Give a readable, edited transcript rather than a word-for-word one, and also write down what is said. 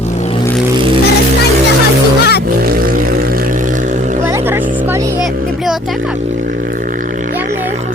Перестаньте газувати. У мене, коротше, в школі є бібліотека. Я в неї.